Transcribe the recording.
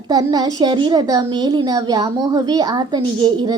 ತನ್ನ ಶರೀರದ ಮೇಲಿನ ವ್ಯಾಮೋಹವೇ ಆತನಿಗೆ.